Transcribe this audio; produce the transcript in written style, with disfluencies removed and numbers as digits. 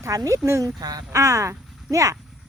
ถามนิดนึง ครับ เนี่ย